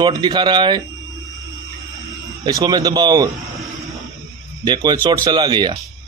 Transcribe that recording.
Short दिखा रहा है, इसको मैं दबाऊं, देखो ये शॉर्ट चला गया।